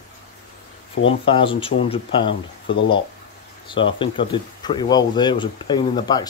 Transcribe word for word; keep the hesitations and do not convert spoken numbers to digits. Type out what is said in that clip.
For one thousand two hundred pounds for the lot. So I think I did pretty well there. It was a pain in the backside.